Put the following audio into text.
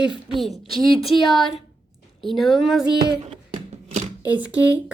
F1 GTR inanılmaz iyi. Eski.